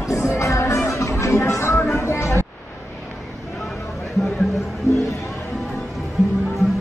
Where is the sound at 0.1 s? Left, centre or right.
Left.